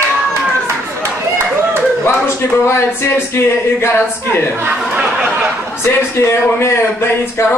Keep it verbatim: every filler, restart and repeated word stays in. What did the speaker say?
Бабушки бывают сельские и городские. Сельские умеют доить коров.